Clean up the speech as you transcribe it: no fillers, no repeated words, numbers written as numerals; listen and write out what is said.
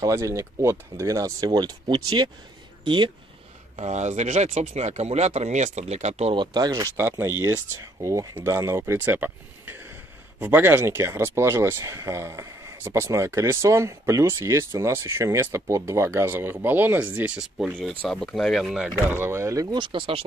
Холодильник от 12 вольт в пути и заряжать собственный аккумулятор, место для которого также штатно есть у данного прицепа. В багажнике расположилось запасное колесо, плюс есть у нас еще место под два газовых баллона. Здесь используется обыкновенная газовая лягушка со